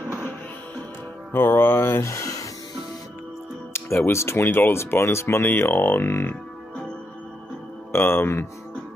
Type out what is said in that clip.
Alright. That was $20 bonus money on.